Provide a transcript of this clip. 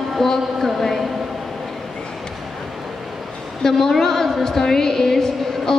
Walked away. The moral of the story is,